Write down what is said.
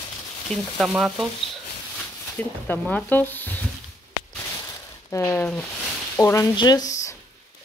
Pink tomatoes, pink tomatoes, oranges.